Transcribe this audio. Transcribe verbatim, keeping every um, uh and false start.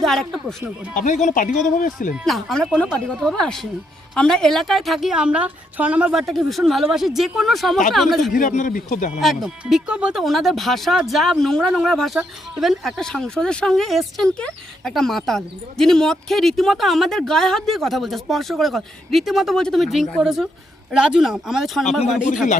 আর একটা প্রশ্ন করি। আপনি কি কোনো পার্টিগতভাবে এসেছিলেন? না, আমরা কোনো পার্টিগতভাবে আসিনি। আমরা এলাকায় থাকি, আমরা ছ নম্বর ওয়ার্ডটাকে ভীষণ ভালোবাসি। যে কোনো সমস্যা আমরা তারপরে তো ঘিরে আপনারা বিক্ষোভ দেখালেন। একদম বিক্ষোভ বলতে ওনাদের ভাষা যা নোংরা নোংরা ভাষা, ইভেন একটা সাংসদের সঙ্গে এসছেন কে, একটা মাতাল, যিনি মদ খেয়ে রীতিমতো আমাদের গায়ে হাত দিয়ে কথা বলছে, স্পর্শ করে কথা, রীতিমতো বলছে তুমি ড্রিঙ্ক করেছো। রাজু নাম, আমাদের ছ নম্বর ওয়ার্ডেই আপনাদের উপরে কি থাকে।